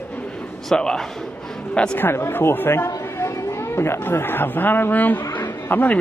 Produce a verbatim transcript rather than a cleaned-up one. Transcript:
So uh, that's kind of a cool thing. We got the Havana room. I'm not even